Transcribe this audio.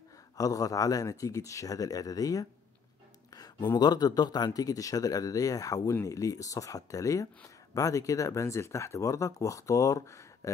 هضغط على نتيجة الشهادة الإعدادية. بمجرد الضغط على نتيجة الشهادة الإعدادية هيحولني للصفحة التالية. بعد كده بنزل تحت بردك واختار.